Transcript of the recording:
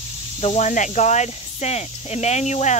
The one that God sent, Emmanuel.